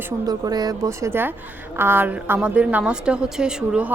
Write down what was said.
সুন্দর করে বসে যায়। আর আমাদের নামাজটা হচ্ছে শুরু।